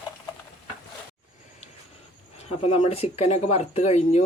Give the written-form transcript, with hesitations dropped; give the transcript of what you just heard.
അപ്പോൾ നമ്മുടെ ചിക്കനൊക്കെ വറുത്ത് കഴിഞ്ഞു.